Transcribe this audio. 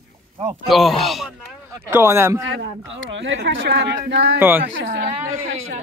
Oh. Go on, Em. No pressure, Em. No Go on. pressure. No pressure.